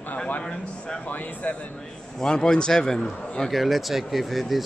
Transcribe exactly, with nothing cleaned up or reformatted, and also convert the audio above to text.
Uh, one point seven. one point seven. Okay, let's check if it is.